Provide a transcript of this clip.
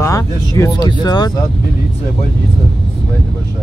Здесь школа, детский сад, милиция, больница своя небольшая.